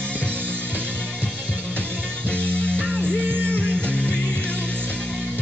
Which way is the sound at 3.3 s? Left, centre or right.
Right.